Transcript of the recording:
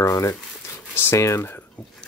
On it. Sand.